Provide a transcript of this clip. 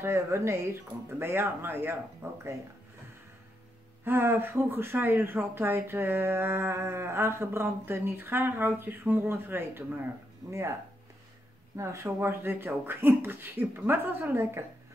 Hebben. Nee, het komt erbij aan. Nou ja, oké. Vroeger zeiden ze altijd aangebrand en niet gaar, houd je smoel en vreten maar. Ja. Nou, zo was dit ook in principe. Maar het was wel lekker.